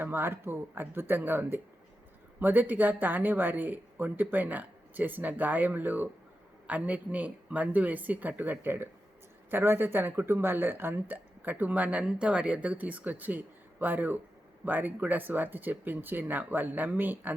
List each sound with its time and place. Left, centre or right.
0.0 s speech: right